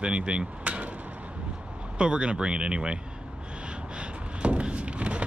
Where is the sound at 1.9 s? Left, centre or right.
Right.